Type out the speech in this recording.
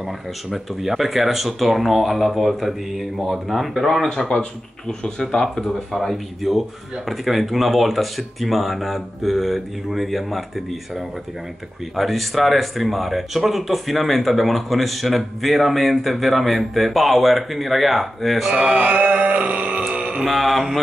Che adesso metto via perché adesso torno alla volta di Modena. Però c'ha qua tutto il suo setup dove farà i video praticamente una volta a settimana, il lunedì e martedì saremo praticamente qui a registrare e a streamare. Soprattutto finalmente abbiamo una connessione veramente veramente power, quindi raga, sarà una